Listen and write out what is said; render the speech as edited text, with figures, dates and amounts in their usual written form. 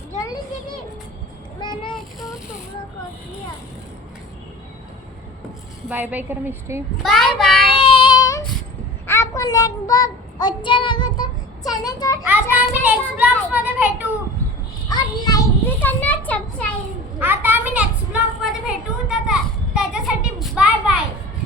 जल्दी दीदी, मैंने तो टुकड़ा कर दिया। बाय बाय कर मिष्टी. Bye bye. आपको नेक्स्ट ब्लॉग अच्छा लगा तो चैनल को आता आम्ही नेक्स्ट ब्लॉग मध्ये भेटू. और लाइक भी करना, सब्सक्राइब। आता आम्ही नेक्स्ट ब्लॉग मध्ये भेटू, तर त्याच्यासाठी बाय बाय.